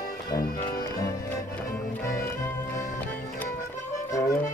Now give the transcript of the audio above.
(no speech)